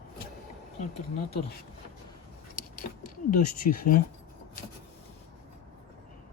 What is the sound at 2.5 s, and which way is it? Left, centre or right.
Vehicle, left.